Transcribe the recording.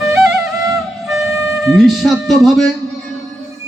নিঃস্বার্থভাবে।